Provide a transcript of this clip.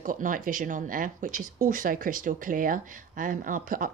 Got night vision on there, which is also crystal clear. I'll put up